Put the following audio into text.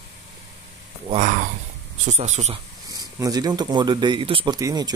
Wow, susah. Nah, jadi untuk mode day itu seperti ini cuy.